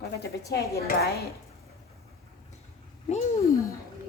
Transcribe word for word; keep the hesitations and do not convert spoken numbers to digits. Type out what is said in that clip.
ก็จะไปแช่เย็นไว้ นี่